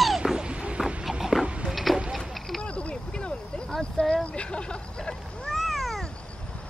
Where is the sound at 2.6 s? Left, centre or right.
Left.